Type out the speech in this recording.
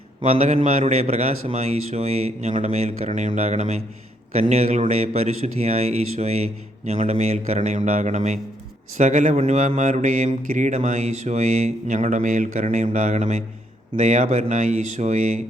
വന്ദകന്മാരുടെ പ്രകാശമായ ഈശോയെ, ഞങ്ങളുടെ മേൽ കരുണയുണ്ടാകണമേ. കന്യകകളുടെ പരിശുദ്ധിയായ ഈശോയെ, ഞങ്ങളുടെ മേൽ കരുണയുണ്ടാകണമേ. സകല പുണ്യവാന്മാരുടെയും കിരീടമായ ഈശോയെ, ഞങ്ങളുടെ മേൽ കരുണയുണ്ടാകണമേ. ദയാപരനായ ഈശോയെ,